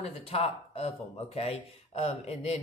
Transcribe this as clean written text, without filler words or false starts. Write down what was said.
Of the top of them, okay? And then